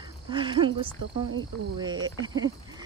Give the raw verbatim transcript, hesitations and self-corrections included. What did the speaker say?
Parang gusto kong iuwi.